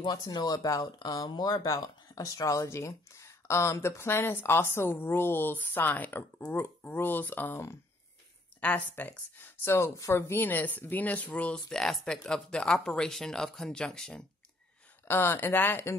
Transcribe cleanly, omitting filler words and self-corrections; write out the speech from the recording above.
Want to know about more about astrology. The planets also rules aspects. So for Venus, Venus rules the aspect of the operation of conjunction. And that